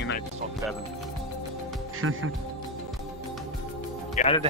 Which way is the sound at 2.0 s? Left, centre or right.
Right.